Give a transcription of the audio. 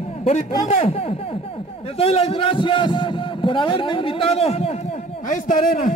Oripango, les doy las gracias por haberme invitado a esta arena.